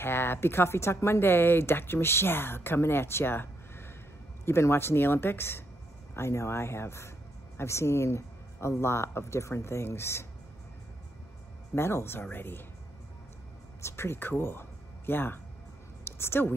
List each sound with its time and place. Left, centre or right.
0.0 s a woman's voice: left
11.7 s speech: left
13.7 s a woman's voice: left